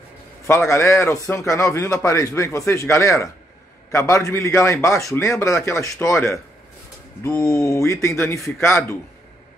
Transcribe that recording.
Fala galera, o Sam do canal Vinil na Parede, tudo bem com vocês? Galera, acabaram de me ligar lá embaixo, lembra daquela história do item danificado?